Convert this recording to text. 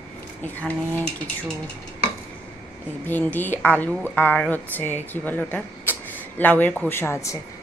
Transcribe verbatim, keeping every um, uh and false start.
এখানে কিছু ভেন্ডি, আলু আর হচ্ছে কি বলে ওটা, লাউয়ের খোসা আছে।